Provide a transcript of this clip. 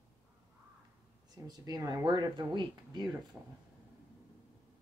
Seems to be my word of the week, beautiful.